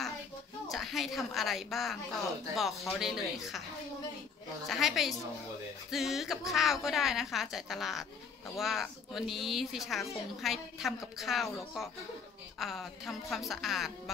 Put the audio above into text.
จะให้ทำอะไรบ้างก็บอกเขาได้เลยค่ะ จะให้ไป ซื้อกับข้าวก็ได้นะคะจากตลาด แต่ว่าวันนี้สิชาคงให้ทำกับข้าวแล้วก็ ทำความสะอาด